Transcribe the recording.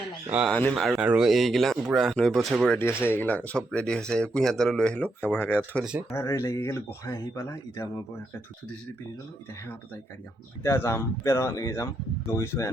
আনিম। আৰু এইগিলা পূৰা নৈবত চৈবত ৰেডি আছে, এইগিলা চব ৰেডি হৈছে। এই কুঁহিয়াৰডালো লৈ আহিলোঁ, বঢ়িয়াকৈ ইয়াত থৈ দিছে। তাড়াতাড়ি লাগি গ'ল, গোসাঁই আহি পালা। এতিয়া মই বঢ়িয়াকৈ ধুতি চুতি পিন্ধি ল'লোঁ। এতিয়া সেৱাটো যাই কাঢ়ি আহোঁ। এতিয়া যাম পেৰঙত লাগি যাম দৈ চৈ।